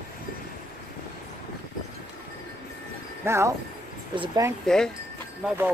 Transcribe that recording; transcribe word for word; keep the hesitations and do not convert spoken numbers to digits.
Now, there's a bank there, mobile.